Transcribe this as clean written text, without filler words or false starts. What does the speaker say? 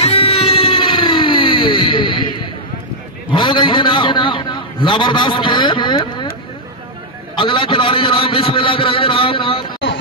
हो गई जनाब जबरदस्त। अगला खिलाड़ी जनाब बिस्मिल्लाह करें जनाब।